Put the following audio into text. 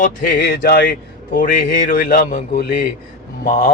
পথে যায় পড়ে রইলাম গুলি মা।